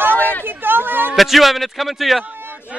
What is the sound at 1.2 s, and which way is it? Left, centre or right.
A man's voice, centre.